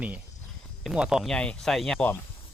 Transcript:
นี่ เป็นงัวท้องใหญ่ใส่ใหญ่พร้อม